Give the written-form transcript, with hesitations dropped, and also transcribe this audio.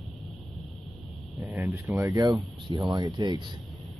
And just gonna let it go, see how long it takes.